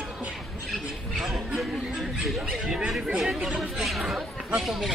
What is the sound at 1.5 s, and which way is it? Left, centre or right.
Speech, centre.